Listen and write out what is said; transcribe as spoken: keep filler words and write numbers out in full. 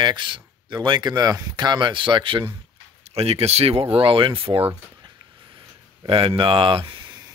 The link in the comment section, and you can see what we're all in for. And uh,